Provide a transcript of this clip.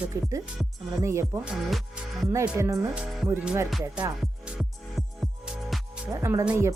ഇതൊക്കെ ഇട്ട് നമ്മുടെ നെയ്യപ്പം ഒന്ന് നന്നായിട്ട് തന്നെ ഒന്ന് മുരിഞ്ഞ് വരട്ടെ കേട്ടോ. അപ്പോൾ നമ്മുടെ നെയ്യപ്പം.